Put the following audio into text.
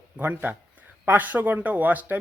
ঘন্টা, 500 ঘন্টা watch time.